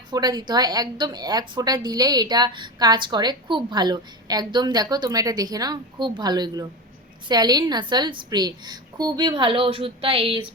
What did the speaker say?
ফোঁটা দিতে হয়, একদম এক ফোঁটা দিলেই এটা কাজ করে, খুব ভালো একদম। দেখো তোমরা এটা দেখে নাও, খুব ভালো এগুলো। Saline nasal spray খুবই ভালো ওষুধটা। এই।